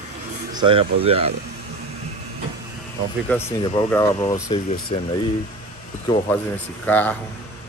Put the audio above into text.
Isso aí, rapaziada. Então fica assim, depois eu vou gravar pra vocês descendo aí, tudo que eu vou fazer nesse carro.